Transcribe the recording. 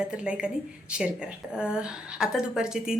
तर लाईक आणि शेअर करा. आता दुपारचे 3.